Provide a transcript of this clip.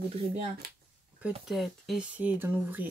Je voudrais bien peut-être essayer d'en ouvrir.